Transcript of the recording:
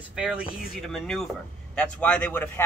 It's fairly easy to maneuver. That's why they would have had.